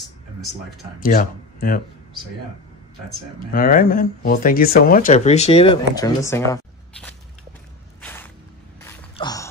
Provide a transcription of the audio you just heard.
In this lifetime. Yeah. So yeah, that's it, man. All right, man. Well, thank you so much. I appreciate it. I'll turn this thing off.